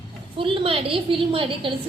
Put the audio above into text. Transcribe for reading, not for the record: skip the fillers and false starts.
Full ಮಾಡಿ, fill ಮಾಡಿ ಕಳಿಸಿ.